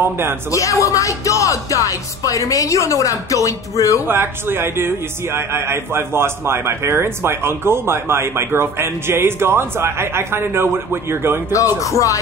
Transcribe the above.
Calm down. So yeah, well, my dog died, Spider-Man. You don't know what I'm going through. Well, actually, I do. You see, I've lost my parents, my uncle, my girlfriend, MJ's gone, so I kind of know what you're going through. Oh, cry.